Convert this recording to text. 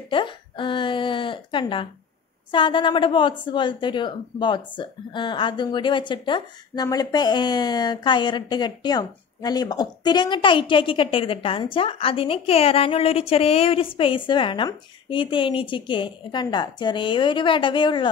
കണ്ട സാധാ നമ്മുടെ ബോക്സ് പോലത്തെ ഒരു ബോക്സ്, അതും കൂടി വെച്ചിട്ട് നമ്മളിപ്പോൾ കയറിട്ട് കെട്ടിയോ അല്ലെങ്കിൽ ഒത്തിരി അങ്ങ് ടൈറ്റാക്കി കെട്ടരുത് കേട്ടോ. എന്ന് വെച്ചാൽ അതിന് കയറാനുള്ളൊരു ചെറിയൊരു സ്പേസ് വേണം ഈ തേനീച്ചയ്ക്ക്. കണ്ട ചെറിയൊരു വിടവേ ഉള്ളൂ.